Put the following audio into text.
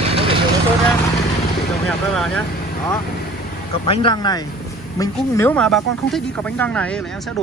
Có thể nhiều nó tốt nhá. Để dòng hẹp ra vào nhá. Đó. Cặp bánh răng này mình cũng nếu mà bà con không thích đi cặp bánh răng này là em sẽ đổi.